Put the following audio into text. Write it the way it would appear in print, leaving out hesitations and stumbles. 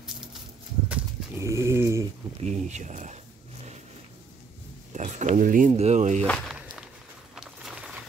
Ih, cupim já. Tá ficando lindão aí, ó.